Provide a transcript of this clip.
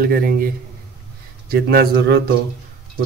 करेंगे जितना ज़रूरत हो।